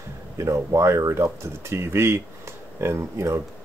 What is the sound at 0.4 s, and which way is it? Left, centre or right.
Speech, right.